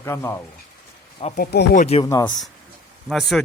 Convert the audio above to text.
Каналу. А по погоді в нас на сьогодні.